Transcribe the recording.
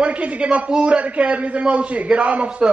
In the kitchen, get my food out the cabinets and more shit. Get all my stuff.